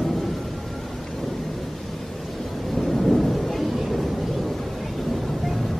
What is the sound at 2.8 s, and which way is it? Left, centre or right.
Thunder, centre.